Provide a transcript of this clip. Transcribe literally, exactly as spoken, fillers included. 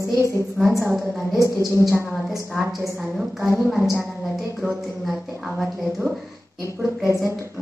Six months అవుతుందండి stitching channel అయితే start చేశాను. కానీ మన ఛానల్ అయితే గ్రోతింగ్ అయితే అవ్వట్లేదు. ఇప్పుడు ప్రెసెంట్.